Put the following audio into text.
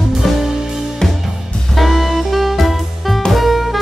(no speech)